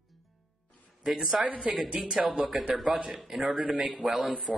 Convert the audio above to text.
They decided to take a detailed look at their budget in order to make well-informed